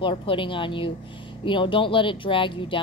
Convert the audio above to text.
are putting on you. You know, don't let it drag you down.